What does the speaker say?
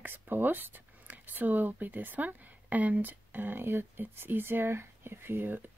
Next post, so it will be this one, and it's easier if you